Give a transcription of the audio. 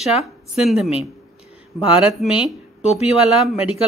शाह सिंध में। भारत में टोपीवाला मेडिकल।